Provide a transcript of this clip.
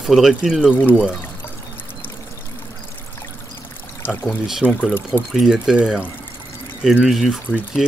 Faudrait-il le vouloir? À condition que le propriétaire et l'usufruitier